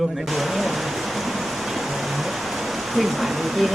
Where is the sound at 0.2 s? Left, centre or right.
Centre.